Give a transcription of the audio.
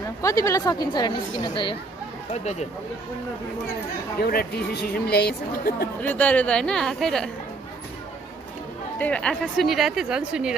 कति बेला सकिन्छ र निस्किनु त यो? कति बजे? एउटा टिस्यु सिस्यु ल्याइन्छ। रुँदा रुँदा होइन आँखै र त्यही आँखा सुनिरहेको थिएँ, झन् सुनिरहेको।